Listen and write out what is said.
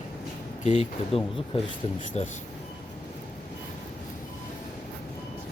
Geyikle domuzu karıştırmışlar.